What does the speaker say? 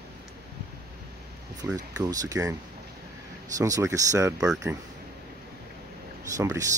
Hopefully it goes again. Sounds like a sad barking. Somebody's